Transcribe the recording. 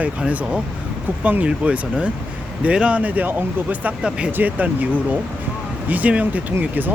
관해서 국방일보에서는 내란에 대한 언급을 싹 다 배제했다는 이유로 이재명 대통령께서